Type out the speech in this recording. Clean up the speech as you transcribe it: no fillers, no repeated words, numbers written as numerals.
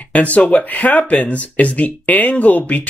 And so what happens is the angle